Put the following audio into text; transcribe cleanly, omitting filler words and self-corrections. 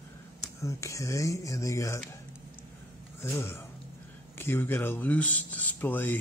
Okay, and they got, oh, okay, we've got a loose display